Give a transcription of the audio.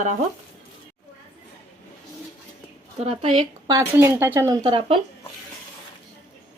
आहोत. तर आता एक 5 मिनिटाच्या नंतर आपण.